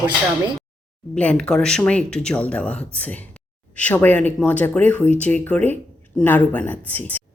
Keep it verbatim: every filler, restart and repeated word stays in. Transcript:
অবশ্য আমি ব্লেন্ড করার সময় একটু জল দেওয়া হচ্ছে। সবাই অনেক মজা করে হইচই করে নাড়ু বানাচ্ছি।